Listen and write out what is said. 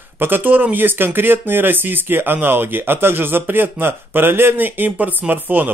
по которым есть конкретные российские аналоги, а также запрет на параллельный импорт смартфонов.